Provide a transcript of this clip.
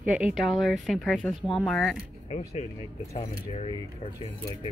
Yeah, $8, same price as Walmart. I wish they would make the Tom and Jerry cartoons like they